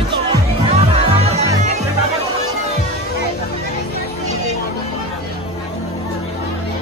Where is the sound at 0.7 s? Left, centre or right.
Centre.